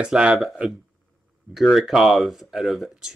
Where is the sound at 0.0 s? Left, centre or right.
Centre.